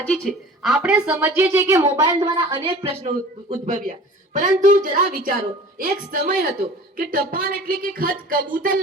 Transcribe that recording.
સાચી છે. આપણે સમજીએ છીએ કે મોબાઈલ દ્વારા અનેક પ્રશ્નો ઉદ્ભવ્યા, પરંતુ જરા વિચારો, એક સમય હતો કે ટપાલ એટલે કે ખત કબૂતર.